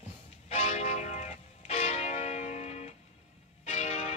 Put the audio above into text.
(no speech)